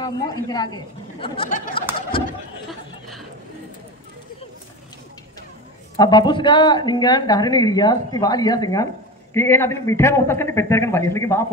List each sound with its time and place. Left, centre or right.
0.0 s a woman's voice: centre
2.1 s a sound: left
5.9 s a woman's voice: centre